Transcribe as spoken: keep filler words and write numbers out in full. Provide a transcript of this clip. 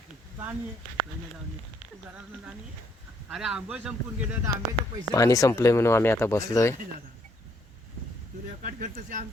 जाणी पहिलं जाऊन ये. तू घरातून जाणी. अरे, आंबे संपून गेले तर आंब्याचे पैसे. पाणी संपलंय म्हणून आम्ही आता बसलोय. तू रेकॉर्ड करतोस.